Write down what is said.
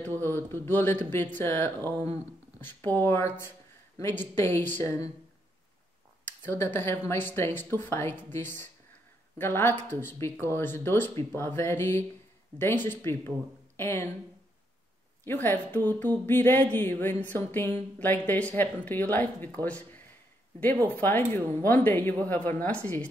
To do a little bit on sport, meditation, so that I have my strength to fight this Galactus, because those people are very dangerous people, and you have to be ready when something like this happen to your life, because they will find you. One day you will have a narcissist.